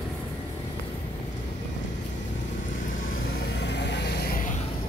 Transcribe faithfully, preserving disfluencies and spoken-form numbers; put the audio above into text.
(no speech)